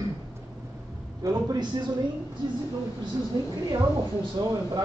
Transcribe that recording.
Eu não preciso nem criar uma função, entrar.